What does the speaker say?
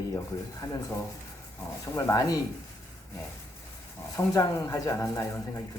역을 하면서 정말 많이 성장하지 않았나 이런 생각이.